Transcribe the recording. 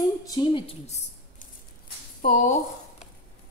Centímetros por